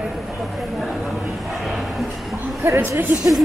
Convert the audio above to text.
Karaca'ya gidelim.